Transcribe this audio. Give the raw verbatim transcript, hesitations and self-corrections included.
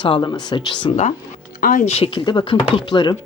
Sağlaması açısından. Aynı şekilde bakın kulplarım.